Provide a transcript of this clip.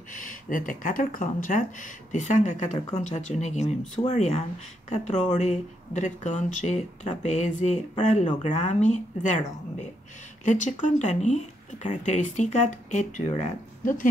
Dhe te katërkëndëshat, disa nga katërkëndëshat që ne kemi mësuar janë katrori, drejtkëndëshi, trapezi, paralelogrami dhe rombi. Le të shikojmë tani karakteristikat e tyre. Do të.